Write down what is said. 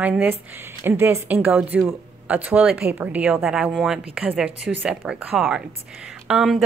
This and this and go do a toilet paper deal that I want because they're two separate cards. The